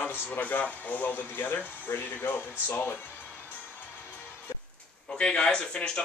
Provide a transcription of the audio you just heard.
This is what I've got, all welded together, ready to go. It's solid. Okay guys, I finished up.